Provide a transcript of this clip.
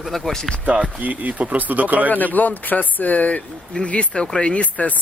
Nagłośnić. Tak, i po prostu do kolegi. Poprawiony błąd przez lingwistę, ukrainistę.